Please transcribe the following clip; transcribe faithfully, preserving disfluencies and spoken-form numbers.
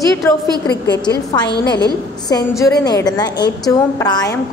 Trophy ക്രിക്കറ്റിൽ ഫൈനലിൽ century നേടുന്ന ഏറ്റവും പ്രായം.